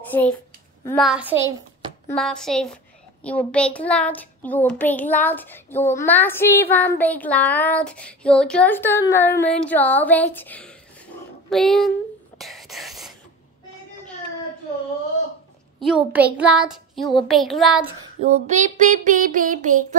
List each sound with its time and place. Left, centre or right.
0.1 s a child's voice: centre
2.0 s child singing: centre
3.3 s a child's voice: centre
11.5 s child singing: centre
12.4 s a sound: centre
15.8 s child singing: centre
18.2 s speech: right